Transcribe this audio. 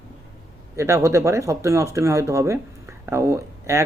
এটা হতে পারে, সপ্তমী অষ্টমী হয়তো হবে। ও এক।